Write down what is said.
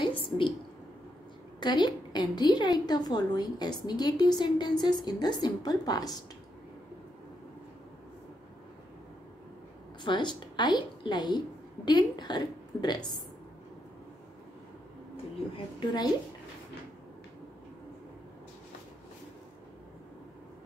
B. Correct and rewrite the following as negative sentences in the simple past. First, I like didn't her dress. So you have to write.